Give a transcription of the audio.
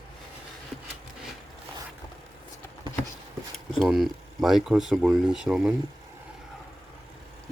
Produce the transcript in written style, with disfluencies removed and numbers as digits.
우선 마이컬슨 몰리 실험은